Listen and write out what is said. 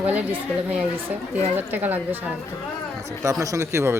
মোবাইলের ডিসপ্লে ভেঙে গেছে, 3000 টাকা লাগবে সারাইতে। আচ্ছা, তো আপনার সঙ্গে কীভাবে?